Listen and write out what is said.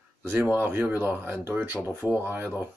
Da sehen wir auch hier wieder ein Deutscher, der Vorreiter.